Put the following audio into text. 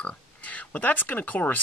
What that's going to